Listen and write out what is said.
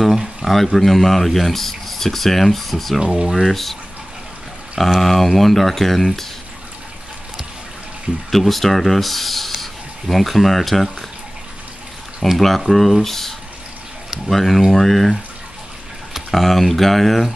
I like bringing them out against 6 Sams since they're all warriors. One Dark End, double Stardust, one Chimeratech, one Black Rose, Lightning Warrior, Gaia.